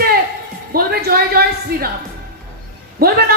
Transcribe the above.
বলবে জয় জয় শ্রীরাম, বলবে না।